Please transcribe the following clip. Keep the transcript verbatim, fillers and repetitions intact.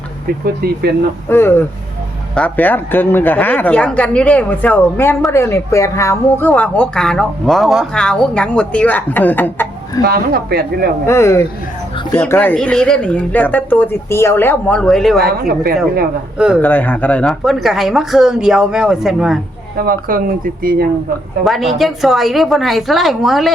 เป็นผู้ตีเป็นเนาะ เออ ปลาแปดเครื่องหนึงก็ห้า เถียงกันอยู่เด้มื้อเช้าแม่นบ่เดี๋ยวนี้แปดหาหมู่คือว่าหกหาเนาะ บ่บ่ หกหาหกหยังหมดตีว่า ปลามันก็แปดอยู่แล้วไง เออตีแม่นอีหลีเด้อนี่แล้วแต่ตัวสิตีเอาแล้วหมอรวยเลยว่า ปลามันก็แปดอยู่แล้วล่ะ เออ ก็ได้ห้าก็ได้เนาะ เพิ่นก็ให้มาเครื่องเดียวแม่ว่าซั่นว่า แต่ว่าเครื่องหนึงสิตีหยังก็แต่ บัดนี้จักซอยเด้เพิ่นให้สไลด์หัวเลย